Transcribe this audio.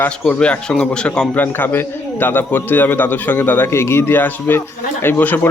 Class করবে, একসঙ্গে বসে কমপ্লেন খাবে, দাদা পড়তে যাবে, দাদুর সঙ্গে দাদাকে এগিয়ে দিয়ে আসবে। এই বসে পড়ে।